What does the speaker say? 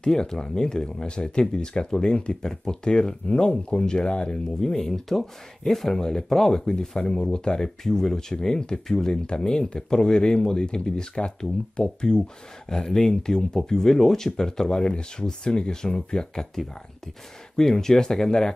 Naturalmente devono essere tempi di scatto lenti per poter non congelare il movimento, e faremo delle prove, quindi faremo ruotare più velocemente, più lentamente, proveremo dei tempi di scatto un po' più lenti, un po' più veloci per trovare le soluzioni che sono più accattivanti. Quindi non ci resta che andare a